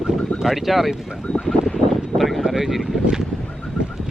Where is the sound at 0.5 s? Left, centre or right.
Centre.